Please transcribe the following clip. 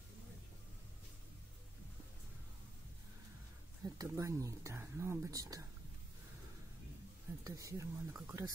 Это Бонита. Но обычно эта фирма, она как раз.